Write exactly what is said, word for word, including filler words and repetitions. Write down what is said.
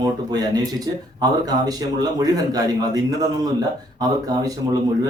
അങ്ങോട്ട് പോയി അന്വേഷിച്ച് അവർക്ക് ആവശ്യമുള്ള മുഴുവൻ കാര്യങ്ങൾ, അത് ഇന്നതെന്നൊന്നുമില്ല, അവർക്ക് ആവശ്യമുള്ള മുഴുവൻ.